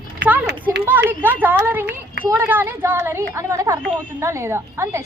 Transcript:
చాలు. సింబాలిక్గా జాలరిని చూడగానే జాలరి అని మనకు అర్థమవుతుందా లేదా, అంతే.